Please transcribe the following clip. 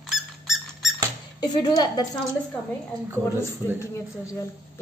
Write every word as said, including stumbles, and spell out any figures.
If you do that, that sound is coming and God is thinking it's a real.